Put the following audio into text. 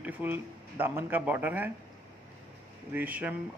Beautiful दामन का border है, रेशम।